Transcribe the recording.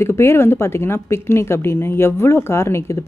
இதுக்கு பேர் வந்து பார்த்திங்கன்னா பிக்னிக் அப்படின்னு. எவ்வளோ கார் நிற்கிது.